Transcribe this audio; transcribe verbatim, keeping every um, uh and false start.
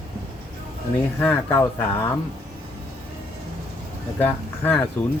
อันนี้ห้าเก้าสาม แล้วก็ห้าศูนย์